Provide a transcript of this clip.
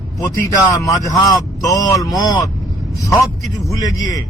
প্রতিটা মাযহাব, দল, মত সবকিছু ভুলে গিয়ে।